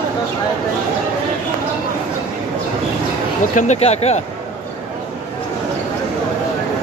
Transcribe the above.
Bu kimniki, aka?